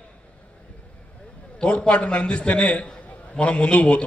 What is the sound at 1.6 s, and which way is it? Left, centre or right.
A man's voice, left.